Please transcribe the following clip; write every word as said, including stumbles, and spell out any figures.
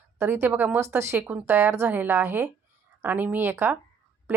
तर इथे बघा, मस्त शेकून तयार झालेला आहे आणि मी एका.